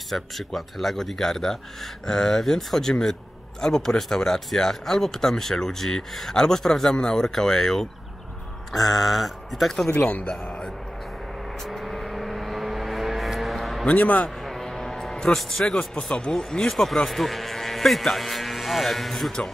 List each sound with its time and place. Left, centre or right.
0.1 s speech: centre
9.8 s a man's voice: left
11.6 s vehicle: centre
13.8 s a man's voice: left
14.4 s music: centre
15.5 s speech: centre